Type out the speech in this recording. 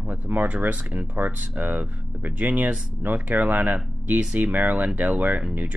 With the marginal risk in parts of the Virginias, North Carolina, DC, Maryland, Delaware, and New Jersey.